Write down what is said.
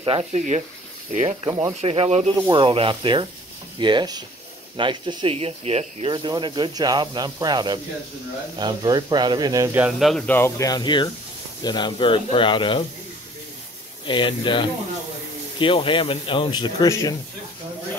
I see you. Yeah, come on, say hello to the world out there. Yes, nice to see you. Yes, you're doing a good job, and I'm proud of you. I'm very proud of you. And then I've got another dog down here that I'm very proud of. And Keel Hammond owns the Christian.